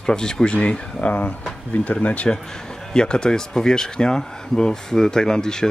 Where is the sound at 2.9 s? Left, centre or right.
Centre.